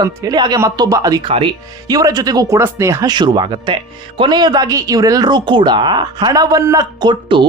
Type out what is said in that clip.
ಅಂತ ಹೇಳಿ, ಹಾಗೆ ಮತ್ತೊಬ್ಬ ಅಧಿಕಾರಿ, ಇವರ ಜೊತೆಗೂ ಕೂಡ ಸ್ನೇಹ ಶುರುವಾಗುತ್ತೆ. ಕೊನೆಯದಾಗಿ ಇವರೆಲ್ಲರೂ ಕೂಡ ಹಣವನ್ನ ಕೊಟ್ಟು.